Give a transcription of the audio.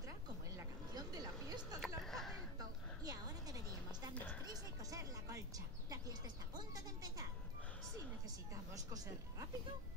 Como en la canción de la fiesta del alfabeto. Y ahora deberíamos darnos prisa y coser la colcha. La fiesta está a punto de empezar. Si necesitamos coser rápido,